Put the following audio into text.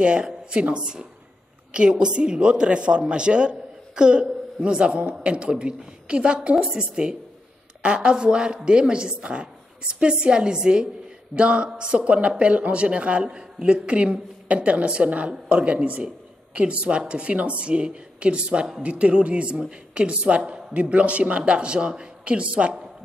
Financier, qui est aussi l'autre réforme majeure que nous avons introduite, qui va consister à avoir des magistrats spécialisés dans ce qu'on appelle en général le crime international organisé, qu'il soit financier, qu'il soit du terrorisme, qu'il soit du blanchiment d'argent, qu'il soit.